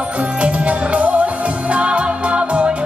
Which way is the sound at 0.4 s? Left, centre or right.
Right.